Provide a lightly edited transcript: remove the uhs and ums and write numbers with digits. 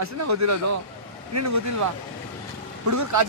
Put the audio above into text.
ಅಷ್ಟೇ ಗೊತ್ತಿರೋದು, ನೀನು ಗೊತ್ತಿಲ್ವಾ? ಹುಡುಗರು.